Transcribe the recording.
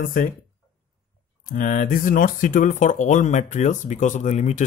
Say this is not suitable for all materials because of the limitation.